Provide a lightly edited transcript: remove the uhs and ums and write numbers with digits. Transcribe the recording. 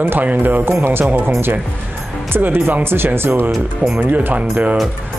跟团员的共同生活空间。这个地方之前是我们乐团的。